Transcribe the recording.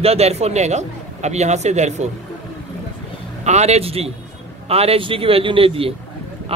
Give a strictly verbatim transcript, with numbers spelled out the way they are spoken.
इधर देयरफॉर नहीं आएगा, अभी यहाँ से therefore R H D, R H D की वैल्यू नहीं दी है।